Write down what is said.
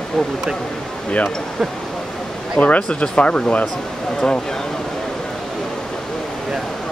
Horribly thick looking. Yeah. Well, the rest is just fiberglass. That's all. Yeah.